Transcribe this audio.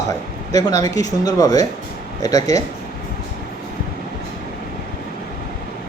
হয়। দেখুন আমি কি সুন্দরভাবে এটাকে।